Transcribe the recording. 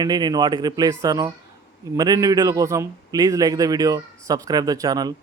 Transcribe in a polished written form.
నేను వాటికి రిప్లై ఇస్తాను. మరిన్ని వీడియోల కోసం please like the video, subscribe the channel.